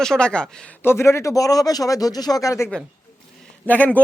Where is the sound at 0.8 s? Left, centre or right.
Left.